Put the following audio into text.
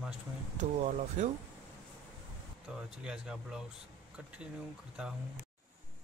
Janmashtami to all of you. तो चलिए आज का ब्लॉग्स कंटिन्यू करता हूँ।